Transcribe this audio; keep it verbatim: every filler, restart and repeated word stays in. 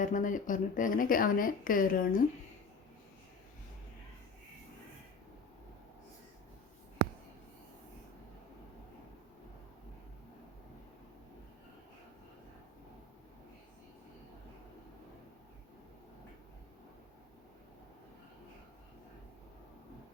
കയറണമെന്ന് പറഞ്ഞിട്ട് അങ്ങനെ അവനെ കയറുകയാണ്.